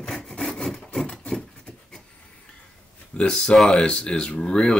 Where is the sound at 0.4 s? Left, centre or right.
Centre.